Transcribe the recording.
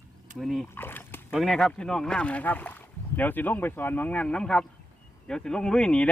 มื้อนี้ เบิ่งแน่ครับพี่น้องน้ำนะครับ เดี๋ยวสิลงไปสอนหมองนั่นน้ำครับ เดี๋ยวสิลงลุยหนี